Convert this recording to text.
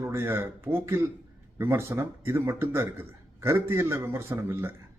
போக்கில் விமர்சனம், இது மட்டும்தான் இருக்குது. கருத்தியல்ல விமர்சனம் இல்லை.